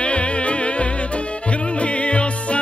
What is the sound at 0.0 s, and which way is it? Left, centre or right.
Music, left.